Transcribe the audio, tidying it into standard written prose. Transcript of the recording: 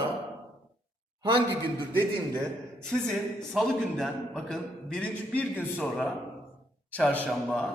Hangi gündür dediğimde sizin salı günden bakın birinci bir gün sonra çarşamba.